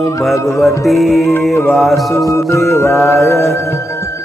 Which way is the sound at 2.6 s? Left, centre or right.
Left.